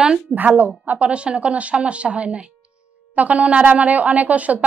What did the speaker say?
ভালো, অপারেশনে কোনো সমস্যা হয় নাই। তখন ওনারা আমার অনেক ওষুধ।